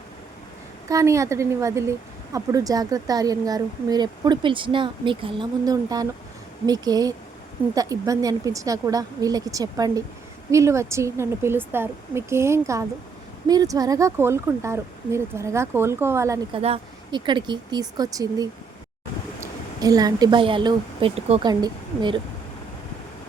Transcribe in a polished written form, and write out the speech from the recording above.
కానీ అతడిని వదిలి అప్పుడు జాగ్రత్త ఆర్యన్ గారు, మీరు ఎప్పుడు పిలిచినా మీ కళ్ళ ముందు ఉంటాను. మీకే ఇంత ఇబ్బంది అనిపించినా కూడా వీళ్ళకి చెప్పండి, వీళ్ళు వచ్చి నన్ను పిలుస్తారు, మీకేం కాదు, మీరు త్వరగా కోలుకుంటారు. మీరు త్వరగా కోలుకోవాలని కదా ఇక్కడికి తీసుకొచ్చింది. ఎలాంటి భయాలు పెట్టుకోకండి మీరు.